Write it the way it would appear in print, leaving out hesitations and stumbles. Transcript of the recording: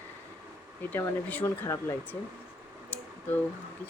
এটা মানে ভীষণ খারাপ লাগছে। তো কিছু।